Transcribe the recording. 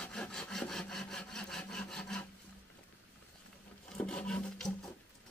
(no speech)